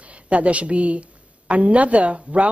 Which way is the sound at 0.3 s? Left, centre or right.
Right.